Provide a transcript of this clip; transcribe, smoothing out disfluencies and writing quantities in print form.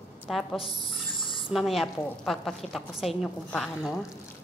Tapos mamaya po, pagpakita ko sa inyo kung paano.